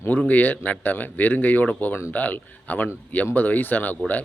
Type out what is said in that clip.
முருங்கையை நட்டவன் வெறுங்கையோடு போவன் என்றால் அவன் 80 வயசானால் கூட.